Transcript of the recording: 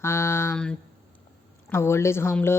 ఆ old age హోమ్లో.